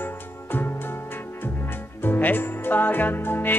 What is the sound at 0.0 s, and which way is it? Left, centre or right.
Music, left.